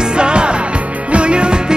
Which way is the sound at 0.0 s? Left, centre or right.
Right.